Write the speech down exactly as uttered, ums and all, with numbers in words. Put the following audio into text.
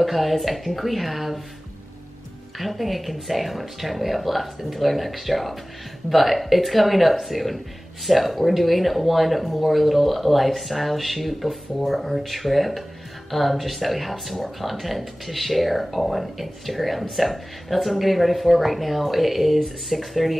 Because I think we have, I don't think I can say how much time we have left until our next drop, but it's coming up soon. So we're doing one more little lifestyle shoot before our trip, um, just so that we have some more content to share on Instagram. So that's what I'm getting ready for right now. It is six thirty.